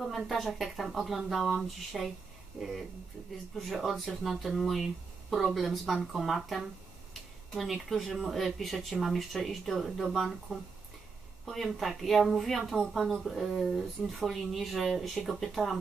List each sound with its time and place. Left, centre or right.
0.0 s speech: centre